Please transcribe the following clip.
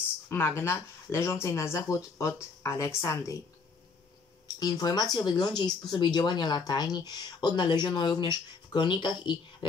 Magna, leżącej na zachód od Aleksandrii. Informacje o wyglądzie i sposobie działania latarni odnaleziono również w kronikach i